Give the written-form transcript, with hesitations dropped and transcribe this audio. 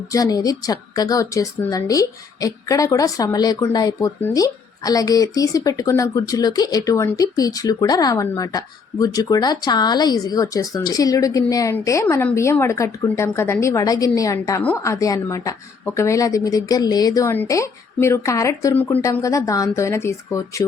గుజ్జు అనేది చక్కగా వచ్చేస్తుందండి. ఎక్కడ కూడా శ్రమ లేకుండా అయిపోతుంది. అలాగే తీసి పెట్టుకున్న గుజ్జులోకి ఎటువంటి పీచులు కూడా రావన్నమాట. గుజ్జు కూడా చాలా ఈజీగా వచ్చేస్తుంది. చిల్లుడు గిన్నె అంటే మనం బియ్యం వడకట్టుకుంటాం కదండి, వడగిన్నె అంటాము, అదే అనమాట. ఒకవేళ అది మీ దగ్గర లేదు అంటే మీరు క్యారెట్ తురుముకుంటాం కదా, దాంతో అయినా తీసుకోవచ్చు.